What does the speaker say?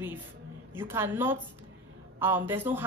Grief. You cannot, there's no